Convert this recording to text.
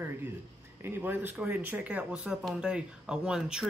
Very good. Anyway, let's go ahead and check out what's up on day 1 trip.